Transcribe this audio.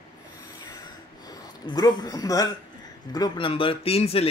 Group number 3 से।